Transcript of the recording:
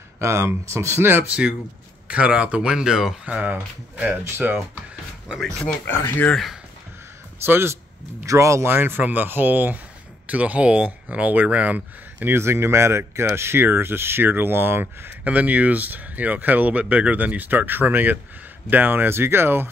Some snips, you cut out the window edge. So let me come over out here. So I just draw a line from the hole to the hole and all the way around, and using pneumatic shears, just sheared it along, and then used, you know, cut a little bit bigger, then you start trimming it down as you go.